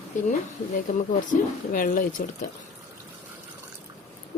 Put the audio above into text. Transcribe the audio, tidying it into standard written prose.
പിന്നെ ഇതിലേക്ക് നമുക്ക് കുറച്ച് വെള്ളം ഒഴിച്ച് കൊടുക്കാം.